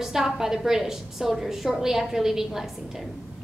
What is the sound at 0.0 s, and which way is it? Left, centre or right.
A woman's voice, centre.